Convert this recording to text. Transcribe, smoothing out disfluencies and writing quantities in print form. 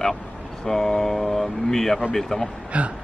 Ja, så mye er fra Biltema.